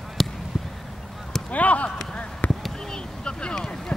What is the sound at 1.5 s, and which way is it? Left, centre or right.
Clip-clop, left.